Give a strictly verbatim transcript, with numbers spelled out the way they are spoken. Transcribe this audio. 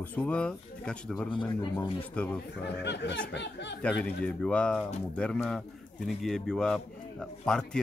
Гласува, така че да върнем нормалността в Б С П. Тя винаги е била модерна, винаги е била партия.